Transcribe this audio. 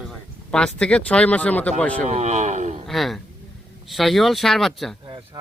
5 থেকে 6 মাসের মতো বয়স হবে। হ্যাঁ, শাহিওয়াল ষাঁড় বাচ্চা।